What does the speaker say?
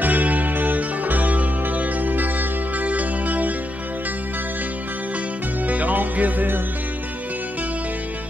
Don't give in.